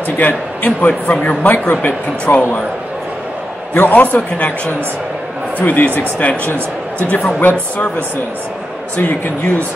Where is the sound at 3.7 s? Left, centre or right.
Left.